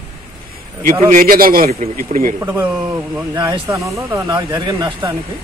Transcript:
ఇప్పుడు మీరు ఏం చేద్దాం అనుకున్నారు? ఇప్పుడు మీరు ఇప్పుడు న్యాయస్థానంలో నాకు జరిగిన నష్టానికి.